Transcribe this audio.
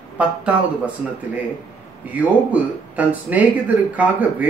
10வது வசனத்திலே யோபு தன் சிநேகிதருக்காக